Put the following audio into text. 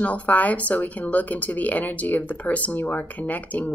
Five, so we can look into the energy of the person you are connecting